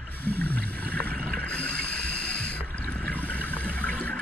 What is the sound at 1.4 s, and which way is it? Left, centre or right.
Water, left.